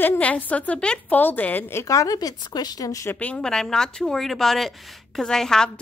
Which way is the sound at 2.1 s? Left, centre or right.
Left.